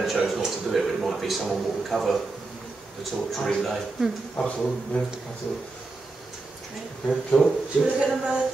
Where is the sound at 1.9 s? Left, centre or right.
Centre.